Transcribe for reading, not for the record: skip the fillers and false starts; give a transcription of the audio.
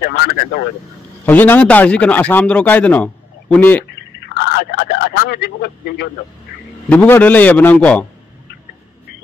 ꯃꯥꯅ ꯀꯩꯅꯣ ꯇꯧꯋꯦꯗꯣ꯫ ꯍꯧꯖꯤꯛ ꯅꯪꯅ ꯇꯥꯔꯤꯁꯤ ꯀꯩꯅꯣ, ꯑꯁꯥꯝꯗꯔꯣ ꯀꯥꯏꯗꯅꯣ? ꯄꯨꯅꯦ? ꯑꯁꯥꯝꯒꯤ ꯗꯤꯕ꯭ꯔꯨꯒꯔ ꯌꯣꯟꯗꯣ꯫ ꯗꯤꯕ꯭ꯔꯨꯒꯔꯗ ꯂꯩꯌꯦꯕ ꯅꯪꯀꯣ?